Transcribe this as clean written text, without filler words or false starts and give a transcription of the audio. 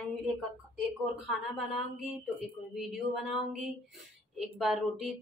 एक और खाना बनाऊंगी तो एक और वीडियो बनाऊंगी, एक बार रोटी।